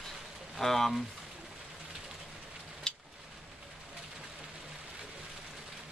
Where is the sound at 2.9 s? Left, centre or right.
Centre.